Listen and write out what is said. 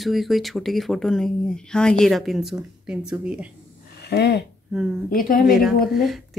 की कोई छोटे की फोटो नहीं है। हाँ ये रहा पिंसू, पिंसू भी है। ये तो है मेरी गोद में। तो।